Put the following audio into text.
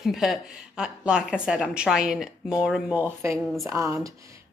But like I said, I'm trying more and more things and